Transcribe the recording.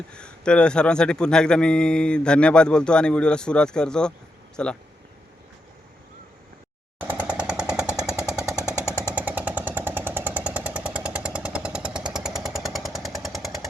तर सर्वांसाठी पुन्हा एकदा मी धन्यवाद बोलतो आणि व्हिडिओला सुरुवात करतो. चला.